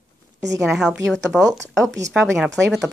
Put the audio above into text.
Is he going to help you with the bolt? Oh, he's probably going to play with the